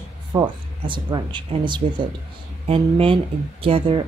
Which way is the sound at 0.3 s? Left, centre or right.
Centre.